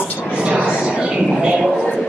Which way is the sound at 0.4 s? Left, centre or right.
Right.